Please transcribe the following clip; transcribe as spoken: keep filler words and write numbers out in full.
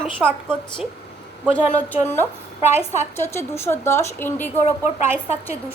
আমি শর্ট করছি বোঝানোর জন্য। প্রাইস থাকছে হচ্ছে দুশো দশ। ইন্ডিগোর ওপর প্রাইস থাকছে।